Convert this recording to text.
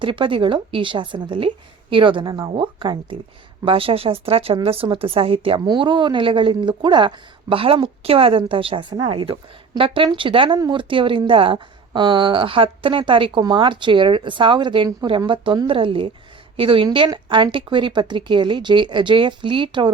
ತ್ರಿಪದಿಗಳು ಈ ಶಾಸನದಲ್ಲಿ ಇರೋದನ್ನು ನಾವು ಕಾಣ್ತೀವಿ. ಭಾಷಾಶಾಸ್ತ್ರ, ಛಂದಸ್ಸು ಮತ್ತು ಸಾಹಿತ್ಯ ಮೂರೂ ನೆಲೆಗಳಿಂದಲೂ ಕೂಡ ಬಹಳ ಮುಖ್ಯವಾದಂತಹ ಶಾಸನ ಇದು. ಡಾಕ್ಟರ್ ಎಂ ಚಿದಾನಂದ ಮೂರ್ತಿಯವರಿಂದ 10ನೇ ತಾರೀಕು ಮಾರ್ಚ್ 1881ರಲ್ಲಿ ಇದು ಇಂಡಿಯನ್ ಆಂಟಿಕ್ವೆರಿ ಪತ್ರಿಕೆಯಲ್ಲಿ ಜೆ.ಎಫ್. ಲೀಟ್ ಅವರು.